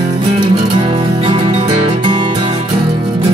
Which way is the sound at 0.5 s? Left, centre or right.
Right.